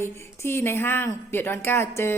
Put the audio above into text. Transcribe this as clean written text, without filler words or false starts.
ที่ในห้างเบียดดอนก้าเจอ